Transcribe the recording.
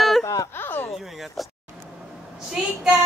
Oh. You ain't got to. Chica.